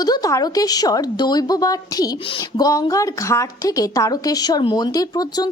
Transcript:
শুধু তারকেশ্বর দৈববাটি গঙ্গার ঘাট থেকে তারকেশ্বর মন্দির পর্যন্ত।